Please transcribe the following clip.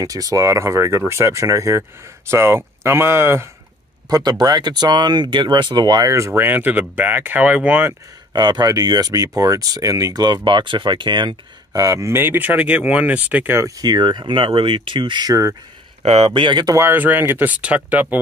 Too slow. I don't have very good reception right here. So I'm gonna put the brackets on, get the rest of the wires ran through the back how I want. Probably do USB ports in the glove box if I can. Maybe try to get one to stick out here. I'm not really too sure. But yeah, get the wires ran, get this tucked up.